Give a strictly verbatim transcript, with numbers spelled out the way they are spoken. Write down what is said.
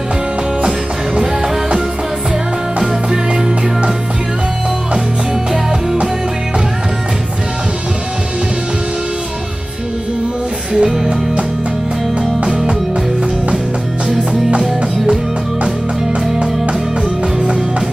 And when I lose myself, I think of you. Together we'll be right somewhere new. Through the monsoon, just me and you.